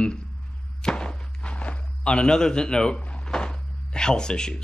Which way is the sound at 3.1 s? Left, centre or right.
Left.